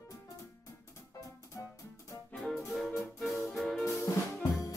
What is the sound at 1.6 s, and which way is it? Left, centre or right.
Music, left.